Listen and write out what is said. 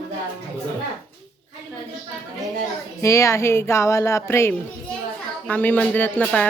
हे आहे गावाला प्रेम. आम्ही मंदिरातनं पाया.